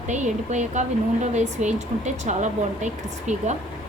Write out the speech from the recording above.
ఎండిపోయాక అవి నూనెలో వేసి వేయించుకుంటే చాలా బాగుంటాయి క్రిస్పీగా.